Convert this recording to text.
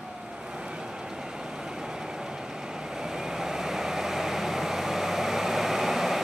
(no speech)